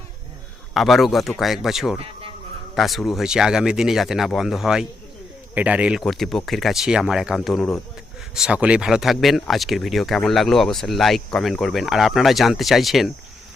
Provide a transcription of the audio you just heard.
আবারও গত কয়েক বছর তা শুরু হয়েছে। আগামী দিনে যাতে না বন্ধ হয়, এটা রেল কর্তৃপক্ষের কাছে আমার একান্ত অনুরোধ। সকলেই ভালো থাকবেন। আজকের ভিডিও কেমন লাগলো অবশ্যই লাইক কমেন্ট করবেন। আর আপনারা জানতে চাইছেন।